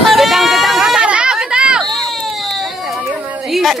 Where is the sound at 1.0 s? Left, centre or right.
Right.